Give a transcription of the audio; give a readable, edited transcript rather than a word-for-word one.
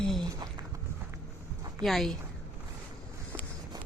ใหญ่